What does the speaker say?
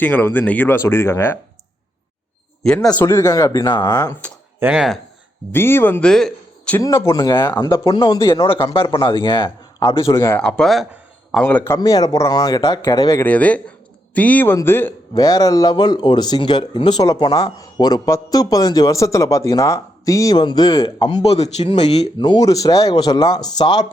விஷயங்களை வந்து நெகிழ்வாக சொல்லியிருக்காங்க. என்ன சொல்லியிருக்காங்க அப்படின்னா, ஏங்க தீ வந்து சின்ன பொண்ணுங்க, அந்த பொண்ணை வந்து என்னோட கம்பேர் பண்ணாதீங்க அப்படின்னு சொல்லுங்க. அப்போ அவங்கள கம்மியாக எடை போடுறாங்களான்னு கேட்டால் கிடையவே கிடையாது. தீ வந்து வேற லெவல் ஒரு சிங்கர். இன்னும் சொல்லப்போனால் ஒரு 10-15 வருஷத்தில் பார்த்தீங்கன்னா தீ வந்து 50 சின்மயி 100 ஸ்ரேயா கோஷல்லாம்.